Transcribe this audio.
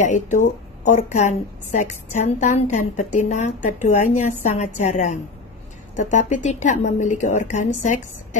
Yaitu organ seks jantan dan betina keduanya sangat jarang, tetapi tidak memiliki organ seks.